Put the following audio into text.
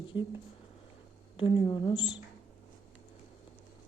Çekip dönüyoruz.